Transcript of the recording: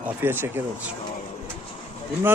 Afiyet şeker olsun. Bunlar.